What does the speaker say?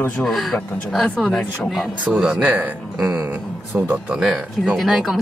情だったんじゃないでしょうか。そうだね。うん。そうだったね。気づいてないかも。